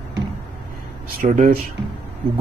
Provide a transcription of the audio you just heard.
Strdr.